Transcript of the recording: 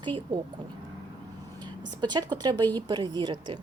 Окунь. Спочатку треба її перевірити.